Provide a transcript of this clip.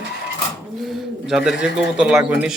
যাদের যে কবুতর লাগবে।